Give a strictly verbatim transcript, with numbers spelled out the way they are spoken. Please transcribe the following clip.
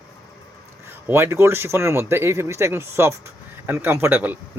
White gold শিফনের মধ্যে এই ফেব্রিক্সটা একদম soft and comfortable.